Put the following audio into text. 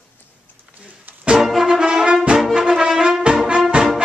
(no speech)